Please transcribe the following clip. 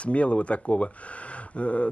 Смелого такого.